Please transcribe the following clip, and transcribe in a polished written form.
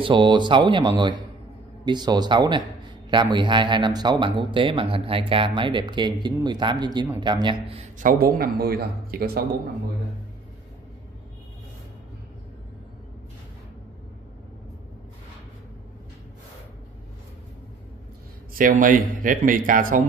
Pixel 6 nha mọi người. Pixel 6 nè, RAM 12 256, bản quốc tế, màn hình 2K, máy đẹp keng 98 99% nha. 6450 thôi, chỉ có 6450 thôi. Xiaomi Redmi K60.